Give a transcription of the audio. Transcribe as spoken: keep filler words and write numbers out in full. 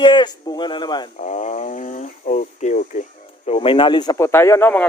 Years, bunga na naman. Ah, okay, okay. So may knowledge na po tayo, no, mga